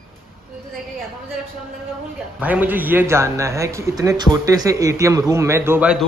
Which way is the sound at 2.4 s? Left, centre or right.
Centre.